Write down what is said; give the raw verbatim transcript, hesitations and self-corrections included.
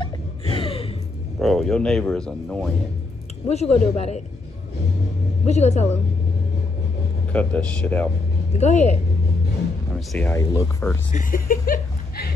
Bro, your neighbor is annoying. What you gonna do about it? What you gonna tell him? Cut that shit out. Go ahead. Let me see how you look first.